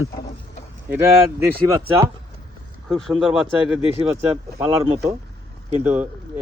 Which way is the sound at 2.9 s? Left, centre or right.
Centre.